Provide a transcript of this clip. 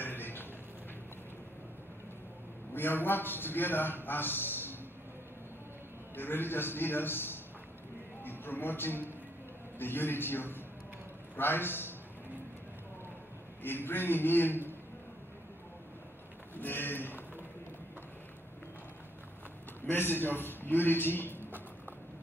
Very little. We have worked together as the religious leaders in promoting the unity of Christ, in bringing in the message of unity.